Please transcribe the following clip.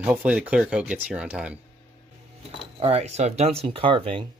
Hopefully the clear coat gets here on time. Alright, so I've done some carving.